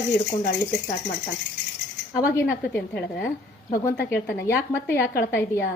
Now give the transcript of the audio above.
ಹಿಡ್ಕೊಂಡು ಅಳ್ಲಿಕ್ಕೆ ಸ್ಟಾರ್ಟ್ ಮಾಡ್ತಾನೆ. ಅವಾಗ ಏನಾಗ್ತೈತಿ ಅಂತ ಹೇಳಿದ್ರೆ, ಭಗವಂತ ಕೇಳ್ತಾನೆ, ಯಾಕೆ ಮತ್ತೆ ಯಾಕೆ ಅಳ್ತಾ ಇದೀಯಾ?